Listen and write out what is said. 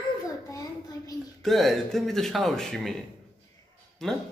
ভয় পাই, আমি ভয় পাইনি। তাই তুমি তো সাহসী মেয়ে না?